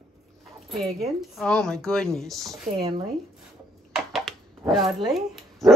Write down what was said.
Higgins. Oh my goodness. Stanley. Dudley.